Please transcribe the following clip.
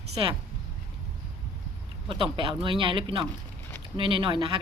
แซ่บ บ่ต้องไปเอาหน่วยใหญ่เลยพี่น้อง หน่วยน้อยๆนะ